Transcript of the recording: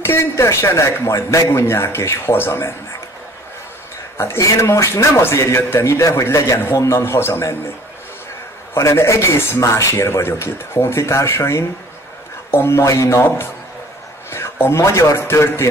Tüntessenek, majd megunják és hazamennek. Hát én most nem azért jöttem ide, hogy legyen honnan hazamenni, hanem egész másért vagyok itt. Honfitársaim, a mai nap a magyar történelem.